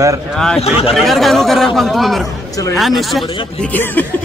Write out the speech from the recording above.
Trigger काय को कर रहा है फालतू में मेरे को? चलो हाँ निश्चय ठीक है।